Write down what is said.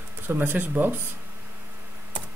So message box.